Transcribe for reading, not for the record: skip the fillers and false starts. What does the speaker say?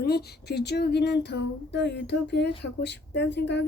길쭉이는 더욱더 유토피아에 가고 싶다는 생각이.